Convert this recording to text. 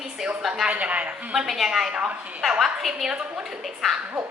มี self ละกัน เป็นยังไงนะ มันเป็นยังไงเนาะ โอเค แต่ว่าคลิปนี้เราจะพูดถึงเด็ก3-6